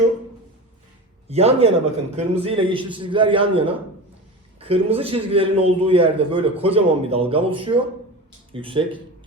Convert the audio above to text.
Yan yana bakın, kırmızı ile yeşil çizgiler yan yana. Kırmızı çizgilerin olduğu yerde böyle kocaman bir dalga oluşuyor. Yüksek.